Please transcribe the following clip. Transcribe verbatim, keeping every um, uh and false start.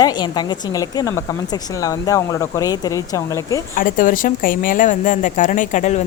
என் தங்கச்சிங்களுக்கு நம்ம கமெண்ட் செக்ஷனில் வந்து அவங்களோட குறையை தெரிவித்தவங்களுக்கு அடுத்த வருஷம் கை மேலே வந்து அந்த கருணை கடல்.